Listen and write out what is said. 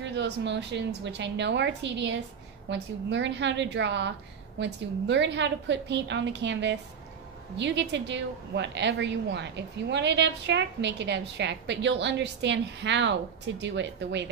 Through those motions, which I know are tedious, once you learn how to draw, once you learn how to put paint on the canvas, you get to do whatever you want. If you want it abstract, make it abstract, but you'll understand how to do it the way